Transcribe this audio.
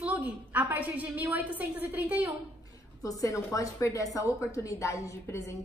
Flug, a partir de 1831. Você não pode perder essa oportunidade de presentear.